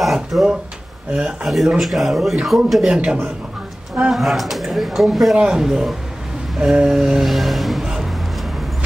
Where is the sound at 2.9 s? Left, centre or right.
Centre.